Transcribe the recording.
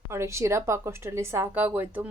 ಅವಳಿಗೆ ಸಿರಪ್ ಹಾಕೋಷ್ಟರಲ್ಲಿ ಸಾಕಾಗೋಯ್ತು.